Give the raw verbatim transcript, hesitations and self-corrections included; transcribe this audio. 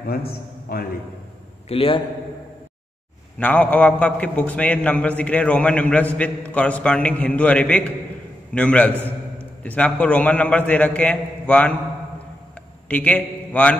Ones only. Clear? Now अब आपको आपके बुक्स में ये नंबर्स दिख रहे हैं, Roman numerals with corresponding Hindu Arabic numerals, जिसमें आपको रोमन नंबर्स दे रखे हैं वन, ठीक है, वन।